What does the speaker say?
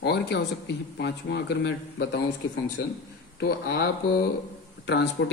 और क्या हो सकते हैं? पांचवा अगर मैं बताऊं उसके फंक्शन, तो आप ट्रांसपोर्ट।